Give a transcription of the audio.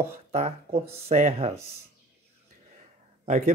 Cortar com serras. Aqui.